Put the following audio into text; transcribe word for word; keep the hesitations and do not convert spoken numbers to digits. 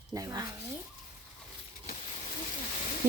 ไหนวะ ไหน